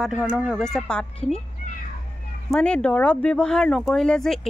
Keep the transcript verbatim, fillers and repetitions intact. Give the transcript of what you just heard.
ধৰণৰ হৈ গৈছে পাতখিনি। মানে দৰৱ ব্যৱহাৰ নকৰিলে যে।